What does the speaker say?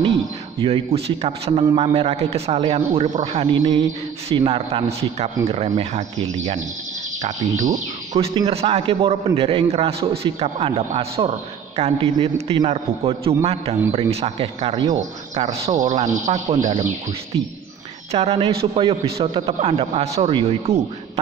Yaiku sikap seneng mamerake kesalehan urip rohanine sinartan sikap ngremehake liyan. Kapindho, Gusti ngersakake para penderek ing krasuk sikap andhap asor kanthi tinarbuka cumadang mring sakeh karya, karsa lan pakon dalem Gusti. Carane supaya bisa tetep andhap asor yaiku.